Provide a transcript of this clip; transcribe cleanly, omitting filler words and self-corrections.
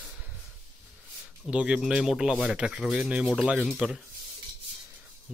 दो के नए मॉडल आ रहे ट्रैक्टर के, नए मॉडल आ रहे उन पर।